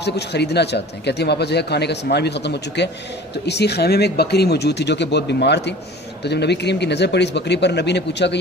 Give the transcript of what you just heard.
से कुछ ख़रीदना चाहते हैं। कहती हैं वहाँ पर जो है खाने का सामान भी ख़त्म हो चुके हैं। तो इसी खेमे में एक बकरी मौजूद थी जो कि बहुत बीमार थी। तो जब नबी करीम की नज़र पड़ी इस बकरी पर, नबी ने पूछा कि।